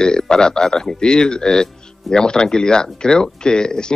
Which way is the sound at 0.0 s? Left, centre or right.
Centre.